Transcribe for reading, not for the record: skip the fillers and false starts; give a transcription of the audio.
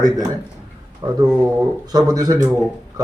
ಮಾಡಿದ್ದೇನೆ. ಅದು ಸ್ವಲ್ಪ ದಿವಸ ನೀವು.